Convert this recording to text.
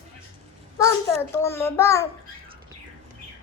Ben de onu ben.